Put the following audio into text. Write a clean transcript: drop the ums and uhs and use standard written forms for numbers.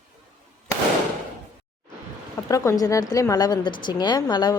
அப்புறம் கொஞ்ச நேரத்துலேயே மழை வந்துடுச்சுங்க. மழை.